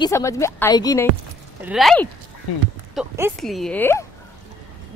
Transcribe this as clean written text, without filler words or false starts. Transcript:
समझ में आएगी नहीं, राइट? तो इसलिए।